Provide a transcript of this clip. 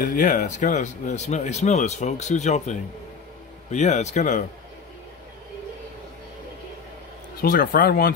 Yeah, it's got a smell. Smell this, folks. See what y'all think. But yeah, it's got a. Smells like a fried wonton.